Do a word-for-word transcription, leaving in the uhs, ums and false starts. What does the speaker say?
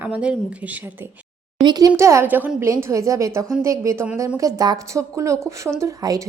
আমাদের মুখের সাথে। বিবি ক্রিমটা যখন ব্লেন্ড হয়ে যাবে, তখন দেখবে তোমাদের মুখে দাগ ছোপগুলো খুব সুন্দর হাইড।